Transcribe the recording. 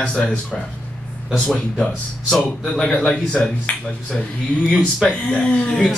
Master at his craft. That's what he does. So, like he said, like you said, you expect that. You